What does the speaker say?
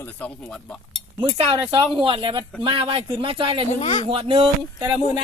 ละสองหวดบ่ มื้อเช้าได้สองหวดแล้ว บัดมาไวขึ้นมาจ้อยแล้วนึ่งอีกหวดหนึ่ง แต่ละมื้อนะ